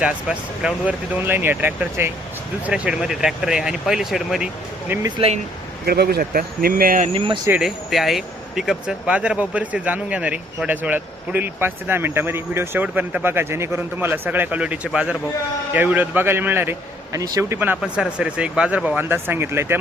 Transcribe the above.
आसपास. ग्राउंडवरती दोन लाईन या ट्रॅक्टरचे आहे. दुसऱ्या शेडमध्ये ट्रॅक्टर आहे आणि पहिल्या शेडमध्ये निम्मीच लाईन इकडे बघू शकता, निम्म शेड आहे, ते आहे पिकअपचं. बाजारभाव परिस्थिती जाणून घेणार आहे थोड्याच वेळात, पुढील 5 ते 10 मिनिटामध्ये. व्हिडिओ शेवटपर्यंत बघा, जेणेकरून तुम्हाला सगळ्या क्वालिटीचे बाजारभाव या व्हिडिओत बघायला मिळणार आहे. आणि शेवटी पण आपण सरासरीचा एक बाजारभाव अंदाज सांगितला आहे. त्या.